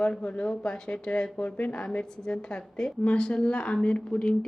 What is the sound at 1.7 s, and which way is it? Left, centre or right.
Speech, centre.